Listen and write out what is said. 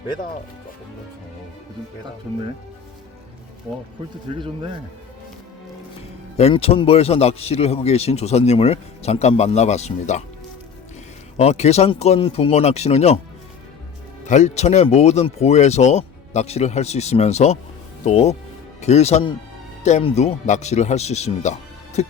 메다 조금 더. 요즘 딱 좋네. 와, 포인트 되게 좋네. 냉천보에서 낚시를 하고 계신 조사님을 잠깐 만나봤습니다. 계산권 붕어 낚시는요, 달천의 모든 보에서 낚시를 할 수 있으면서 또 계산댐도 낚시를 할 수 있습니다.